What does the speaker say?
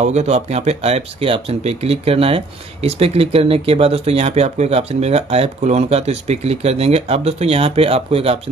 आओगे तो आपके यहाँ पे ऐप्स के ऑप्शन पे क्लिक करना है। इस पे क्लिक करने के बाद दोस्तों यहाँ पे आपको एक ऑप्शन मिलेगा ऐप क्लोन का, तो इस पे क्लिक कर देंगे। अब दोस्तों यहाँ पे आपको एक ऑप्शन